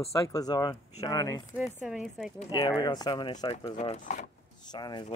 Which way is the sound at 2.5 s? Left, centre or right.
Centre.